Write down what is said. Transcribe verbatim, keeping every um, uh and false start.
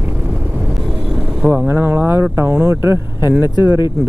അപ്പോൾ അങ്ങനെ നമ്മൾ ആ ഒരു ടൗൺ വിട്ട് എൻ എച്ച് കയറിയിട്ടുണ്ട്.